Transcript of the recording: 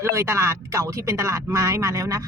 เลยตลาดเก่าที่เป็นตลาดไม้มาแล้วนะคะ